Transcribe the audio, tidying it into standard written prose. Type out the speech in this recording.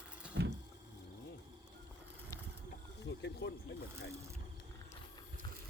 สูตรเข้มข้นไม่เหมือนใคร